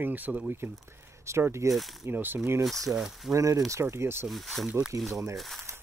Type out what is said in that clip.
So that we can start to get, you know, some units rented and start to get some bookings on there.